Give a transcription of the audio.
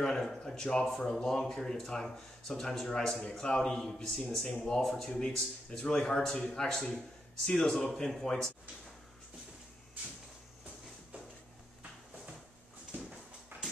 On a job for a long period of time, sometimes your eyes can get cloudy, you've been seeing the same wall for 2 weeks. It's really hard to actually see those little pinpoints.